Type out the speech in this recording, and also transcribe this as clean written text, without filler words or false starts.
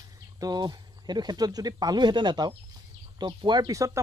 তো সেইটো ক্ষেত্ৰত যদি পালোহেঁতেন এটাও, তো পোৱাৰ পিছত।